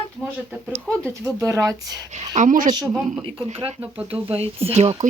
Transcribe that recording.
Можете приходити, вибирати А може, те, що вам і конкретно подобається. Дякую.